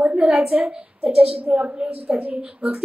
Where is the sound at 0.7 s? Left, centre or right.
Right.